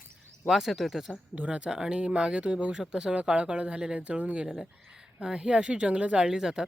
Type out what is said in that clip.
वास येतोय त्याचा, धुराचा. आणि मागे तुम्ही बघू शकता, सगळं काळं काळं झालेलं आहे, जळून गेलेलं आहे. ही अशी जंगलं जाळली जातात.